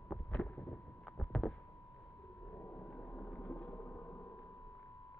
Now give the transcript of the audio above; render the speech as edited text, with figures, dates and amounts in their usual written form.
(no speech)